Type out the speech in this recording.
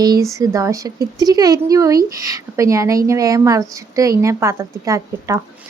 ദോശക്ക് ഇത്തിരി കരിഞ്ഞു പോയി. അപ്പോൾ ഞാനതിനെ വേഗം മറിച്ചിട്ട് അതിനെ പാത്രത്തേക്ക് ആക്കിട്ടോ.